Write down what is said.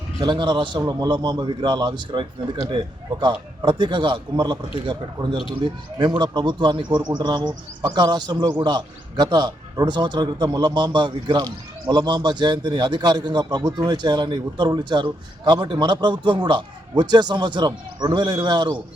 తెలంగాణ రాష్ట్రంలో మొల్లమాంబ విగ్రహాల ఆవిష్కరణ అవుతుంది. ఎందుకంటే ఒక ప్రతీకగా, కుమ్మర్ల ప్రతీకగా పెట్టుకోవడం జరుగుతుంది. మేము కూడా ప్రభుత్వాన్ని కోరుకుంటున్నాము. పక్కా రాష్ట్రంలో కూడా గత 2 సంవత్సరాల క్రితం మొల్లమాంబ విగ్రహం, మొల్లమాంబ జయంతిని అధికారికంగా ప్రభుత్వమే చేయాలని ఉత్తర్వులు ఇచ్చారు. కాబట్టి మన ప్రభుత్వం కూడా వచ్చే సంవత్సరం 2026.